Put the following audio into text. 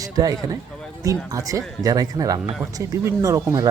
এখানে টিম আছে যারা এখানে রান্না করছে, বিভিন্ন রকমের।